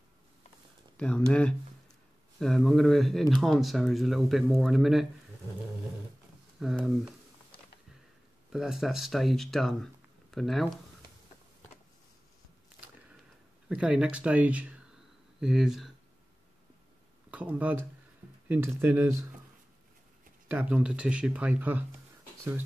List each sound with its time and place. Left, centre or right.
0.9 s speech: centre
6.6 s speech: centre
8.5 s speech: centre
13.7 s speech: centre
17.3 s speech: centre
20.4 s speech: centre